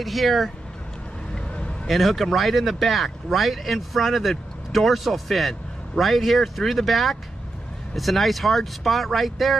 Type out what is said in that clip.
Here and hook them right in the back, right in front of the dorsal fin, right here through the back. It's a nice hard spot right there.